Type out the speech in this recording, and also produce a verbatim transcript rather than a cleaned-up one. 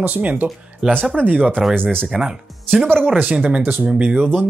Conocimiento las he aprendido a través de este canal. Sin embargo, recientemente subí un video donde